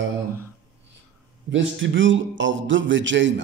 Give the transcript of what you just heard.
Vestibule of the vagina.